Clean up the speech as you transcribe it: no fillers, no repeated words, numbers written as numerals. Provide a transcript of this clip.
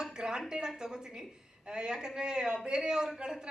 Granted ಆಗಿ ತಗೋತೀನಿ, ಯಾಕಂದ್ರೆ ಬೇರೆಯವ್ರಗಳ ಹತ್ರ.